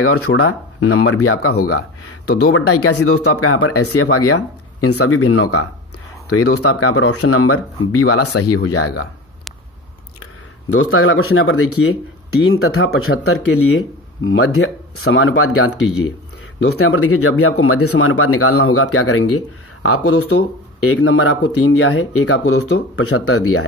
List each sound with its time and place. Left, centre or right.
0.0 s speech: left
2.5 s speech: left
10.7 s speech: left
16.7 s speech: left